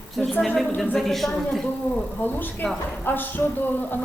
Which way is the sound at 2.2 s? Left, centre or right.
Left.